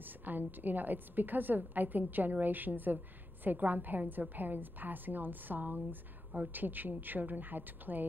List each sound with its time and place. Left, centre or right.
0.0 s a woman's voice: right